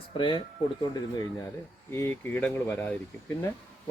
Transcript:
Spray കൊടുത്തുകൊണ്ടിരുന്നു കഴിഞ്ഞാൽ ഈ കീടങ്ങൾ വരാതിരിക്കും. പിന്നെ